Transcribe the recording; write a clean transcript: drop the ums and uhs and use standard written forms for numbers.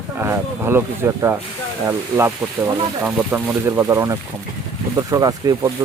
ভালো কিছু একটা লাভ করতে পারবেন, কারণ বর্তমান মরিচের বাজার অনেক কম। তো দর্শক, আজকে এই পর্যন্ত।